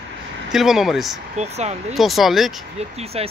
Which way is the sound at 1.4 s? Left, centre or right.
Right.